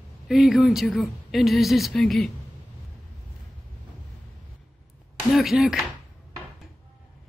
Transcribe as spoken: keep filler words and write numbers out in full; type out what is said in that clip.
Are you going to go and visit Spanky? Knock, knock.